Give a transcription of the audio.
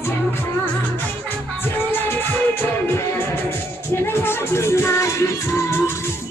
就来随着你，原来我就是那一次。